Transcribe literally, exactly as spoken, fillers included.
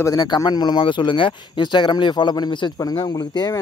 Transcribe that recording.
பார்த்தீங்கன்னா கமெண்ட் மூலமாக சொல்லுங்கள். இன்ஸ்டாகிராம்லேயே ஃபாலோ பண்ணி மெசேஜ் பண்ணுங்கள். உங்களுக்கு தேவையான.